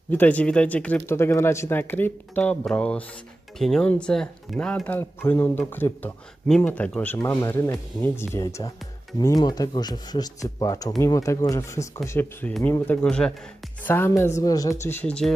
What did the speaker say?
Witajcie, witajcie, kryptodegeneraci na Crypto Bros. Pieniądze nadal płyną do krypto, mimo tego, że mamy rynek niedźwiedzia, mimo tego, że wszyscy płaczą, mimo tego, że wszystko się psuje, mimo tego, że same złe rzeczy się dzieją.